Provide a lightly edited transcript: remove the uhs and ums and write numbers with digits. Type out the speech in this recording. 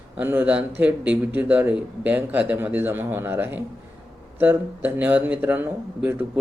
अनुदान थेट DBTद्वारे बँक खात्यामध्ये जमा होणार आहे. तर धन्यवाद मित्रांनो, भेटू.